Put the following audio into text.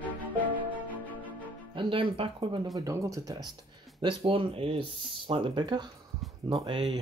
And I'm back with another dongle to test. This one is slightly bigger, not a